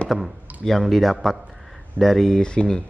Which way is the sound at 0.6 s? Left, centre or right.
Centre.